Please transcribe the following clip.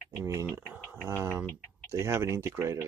I mean, they have an integrated